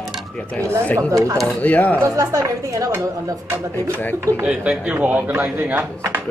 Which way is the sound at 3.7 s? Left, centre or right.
Left.